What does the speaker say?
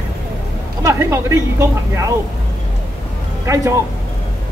咁啊，希望嗰啲義工朋友繼續。